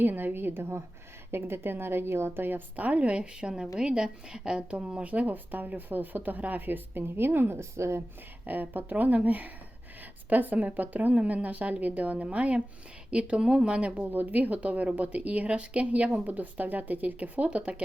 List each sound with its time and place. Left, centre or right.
0.0 s a woman's voice: right
8.4 s speech: right
13.9 s speech: right